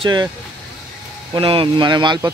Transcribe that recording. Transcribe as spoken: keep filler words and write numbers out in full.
কোনো মানে মালপত্র।